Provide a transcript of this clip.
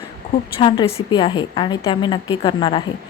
खूप छान रेसिपी आहे आणि त्या मी नक्की करणार आहे.